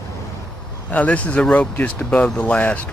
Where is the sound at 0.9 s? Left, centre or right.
Left.